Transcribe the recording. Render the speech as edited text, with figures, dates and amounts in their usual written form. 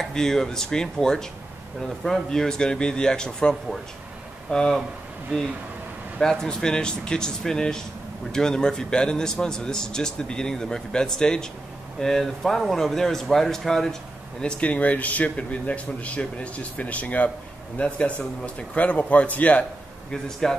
View of the screen porch, and on the front view is going to be the actual front porch. The bathroom's finished, the kitchen's finished. We're doing the Murphy bed in this one, so this is just the beginning of the Murphy bed stage. And the final one over there is the writer's cottage, and it's getting ready to ship. It'll be the next one to ship, and it's just finishing up. And that's got some of the most incredible parts yet, because it's got